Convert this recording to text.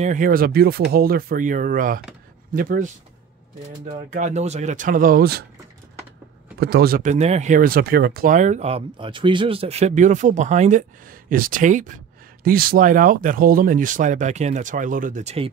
Here is a beautiful holder for your nippers. And God knows I got a ton of those. Put those up in there. Here is a pair of tweezers that fit beautiful. Behind it is tape. These slide out that hold them, and you slide it back in. That's how I loaded the tape.